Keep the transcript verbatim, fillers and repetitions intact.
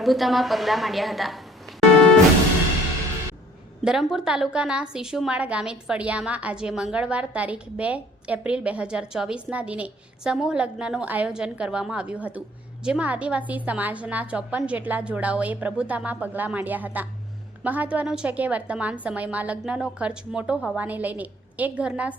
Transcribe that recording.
પ્રભુતામાં પગલાં માંડ્યા હતા. ધરમપુર તાલુકાના શિશુમાળ ગામિત ફળિયામાં આજે મંગળવાર તારીખ બે એપ્રિલ બે હજાર ચોવીસના દિને સમૂહ લગ્નનું આયોજન કરવામાં આવ્યું હતું, જેમાં આદિવાસી સમાજના ચોપન જેટલા જોડાઓએ પ્રભુતામાં પગલાં માંડ્યા હતા. મહત્વનું છે કે વર્તમાન સમયમાં લગ્નનો ખર્ચ મોટો હોવાને લઈને એક ઘરના